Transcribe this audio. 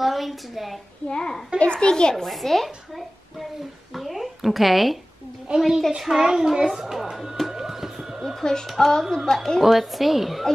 Glowing today. Yeah. If they get sick, put them in here. Okay. And you turn this on. You push all the buttons. Well, let's see.